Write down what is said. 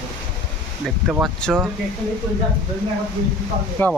দেখতে পাচ্ছ।